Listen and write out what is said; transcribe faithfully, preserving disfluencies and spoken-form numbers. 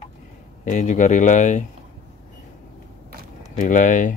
Ini juga relay, relay.